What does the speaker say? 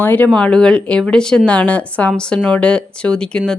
3000 ആളുകൾ എവിടെ ചെന്നാണ് സാംസണോട് ചോദിക്കുന്നത്?